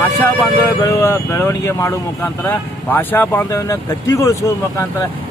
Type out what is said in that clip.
ಭಾಷಾ ಬಾಂಧವ್ಯ ಬೆಳವಣಿಗೆ ಮಾಡುವ ಮುಖಾಂತರ, ಭಾಷಾ ಬಾಂಧವ್ಯವನ್ನು ಗಟ್ಟಿಗೊಳಿಸುವ ಮುಖಾಂತರ.